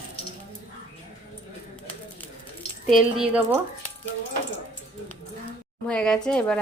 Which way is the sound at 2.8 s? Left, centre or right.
Centre.